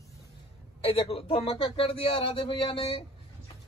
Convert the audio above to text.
ये देख लो, धमाका कर दिया राधे भैया ने।